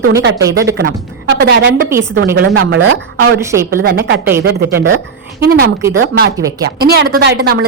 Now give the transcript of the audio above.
തുണി കട്ട് ചെയ്തെടുക്കണം. അപ്പൊ ഇതാ രണ്ട് പീസ് തുണികൾ നമ്മൾ ആ ഒരു ഷേപ്പിൽ തന്നെ കട്ട് ചെയ്തെടുത്തിട്ടുണ്ട്. ഇനി നമുക്കിത് മാറ്റി വെക്കാം. ഇനി അടുത്തതായിട്ട് നമ്മൾ